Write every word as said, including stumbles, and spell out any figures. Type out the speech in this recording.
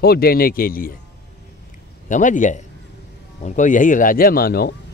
देने के लिए, समझ गए? उनको यही राजा मानो।